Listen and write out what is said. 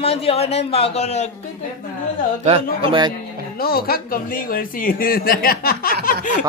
Mang rượu lên vào còn cứ nó khắc cầm ly của xì.